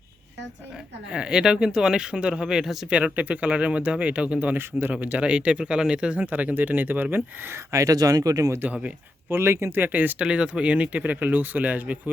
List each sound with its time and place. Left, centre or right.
1.1 s speech: centre
3.0 s speech: centre
4.5 s speech: right
7.7 s speech: right
8.5 s speech: right
9.3 s speech: right